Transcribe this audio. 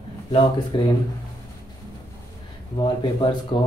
Lock screen wallpapers को।